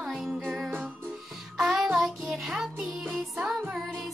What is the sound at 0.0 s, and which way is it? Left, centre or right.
Music, centre.